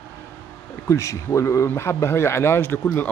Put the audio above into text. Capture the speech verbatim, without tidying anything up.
كل شيء، والمحبة هي علاج لكل.